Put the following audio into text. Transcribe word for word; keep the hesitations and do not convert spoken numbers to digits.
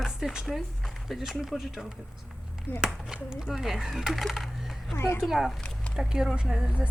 Elastyczny. Będziesz mi pożyczał chyba. Nie. No nie. No tu ma takie różne.